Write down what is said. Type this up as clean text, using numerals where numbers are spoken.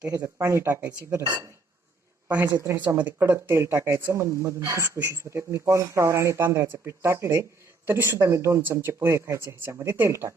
तर ह्याच्यात पाणी टाकायची गरज नाही. पाहिजे तर ह्याच्यामध्ये कडक तेल टाकायचं, मधून खुसखुशीत होते. मी कॉर्नफ्लॉवर आणि तांदळाचं पीठ टाकले, तरीसुद्धा मी 2 चमचे पोहे खायचे ह्याच्यामध्ये तेल टाकले.